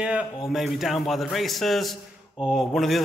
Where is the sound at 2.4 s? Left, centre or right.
Centre.